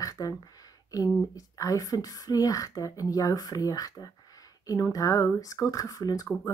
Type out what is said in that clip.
Rigting en hy vind vreugde in jou vreugde. En onthou, skuldgevoelens kom ook.